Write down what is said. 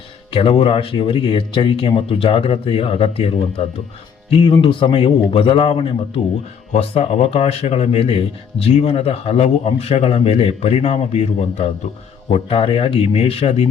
ಕೆಲವು ರಾಶಿಯವರಿಗೆ ಎಚ್ಚರಿಕೆ ಮತ್ತು ಜಾಗ್ರತೆಯ ಅಗತ್ಯ ಇರುವಂಥದ್ದು. ಈ ಒಂದು ಸಮಯವು ಬದಲಾವಣೆ ಮತ್ತು ಹೊಸ ಅವಕಾಶಗಳ ಮೇಲೆ ಜೀವನದ ಹಲವು ಅಂಶಗಳ ಮೇಲೆ ಪರಿಣಾಮ ಬೀರುವಂತಹದ್ದು. ಒಟ್ಟಾರೆಯಾಗಿ ಮೇಷದಿಂದ.